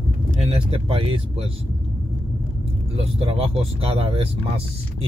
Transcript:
En este país, pues, los trabajos cada vez más.